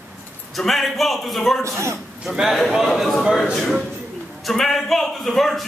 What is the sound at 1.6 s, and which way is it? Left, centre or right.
Speech, right.